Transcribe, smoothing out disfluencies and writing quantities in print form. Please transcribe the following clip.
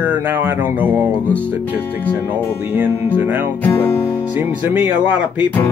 Now, I don't know all the statistics and all the ins and outs, but seems to me a lot of people